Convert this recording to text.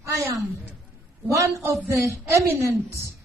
I am one of the eminent.